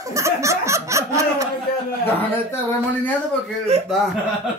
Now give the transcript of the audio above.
Déjame estar remolineando porque va.